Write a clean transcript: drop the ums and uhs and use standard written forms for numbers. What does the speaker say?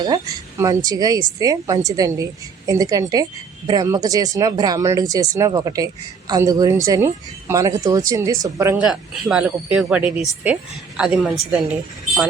మంచిగా ఇస్తే మంచిదండి. ఎందుకంటే బ్రహ్మకు చేసిన బ్రాహ్మణుడికి చేసిన ఒకటే. అందు గురించని మనకు తోచింది శుభ్రంగా వాళ్ళకు ఉపయోగపడేది ఇస్తే అది మంచిదండి. మన.